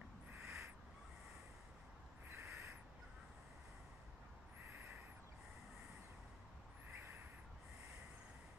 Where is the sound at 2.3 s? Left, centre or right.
Right.